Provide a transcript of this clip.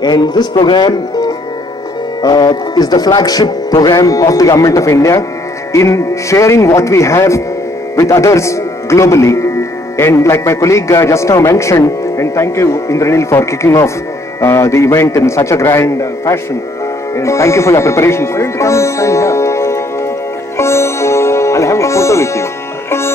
And this program is the flagship program of the Government of India in sharing what we have with others globally. And like my colleague just now mentioned, and thank you, Indranil, for kicking off the event in such a grand fashion. And thank you for your preparations. Why don't you come and stand here? I'll have a photo with you.